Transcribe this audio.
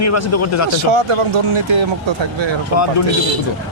নির্বাচিত করতে যাচ্ছেন? সৎ এবং দুর্নীতি মুক্ত থাকবে এরকম সৎ, দুর্নীতিমুক্ত।